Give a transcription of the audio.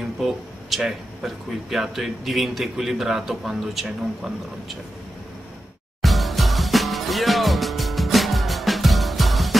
C'è, per cui il piatto diventa equilibrato quando c'è, non quando non c'è. Yo.